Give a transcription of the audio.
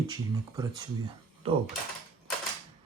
Лічильник працює. Добре.